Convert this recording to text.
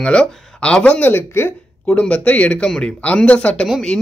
அவங்களுக்கு குடும்பத்தை எடுக்க முடியும். அந்த சட்டமும்.